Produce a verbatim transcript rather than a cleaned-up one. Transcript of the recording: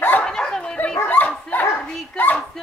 Somos ricos, somos ricos.